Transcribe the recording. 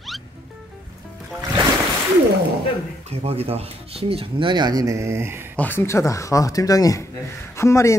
우와, 대박이다. 힘이 장난이 아니네. 아, 숨차다. 아, 팀장님. 네. 한 마리.